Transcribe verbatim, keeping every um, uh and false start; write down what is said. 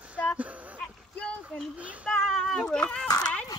You're gonna be embarrassed. Well, get out then.